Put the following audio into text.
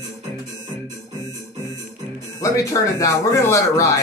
Let me turn it down. We're going to let it ride.